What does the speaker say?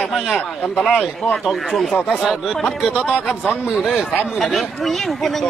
มายาก อันตราย เพราะว่าตอนช่วงเช้าแต่เช้าเลย มันเกิดต่อๆ กันสองมื้อเด้ สามมื้อเด้ ผู้หญิงผู้หนึ่ง